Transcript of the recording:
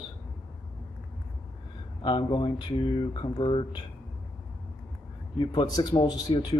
I'm going to convert, you put 6 moles of CO2